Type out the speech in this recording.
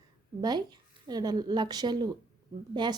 By ఇక్కడ లక్షలు dash.